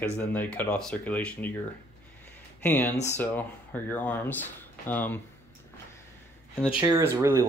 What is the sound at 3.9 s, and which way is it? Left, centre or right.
Speech, centre.